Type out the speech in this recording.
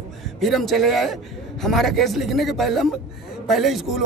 फिर हम चले आए। हमारा केस लिखने के पहले स्कूल।